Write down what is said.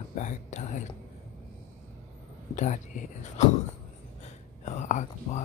Baghdadi is Akbar.